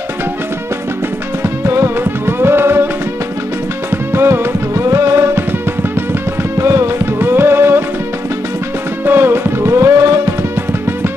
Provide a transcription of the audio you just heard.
Oh, oh, oh, oh, oh, oh, oh, oh.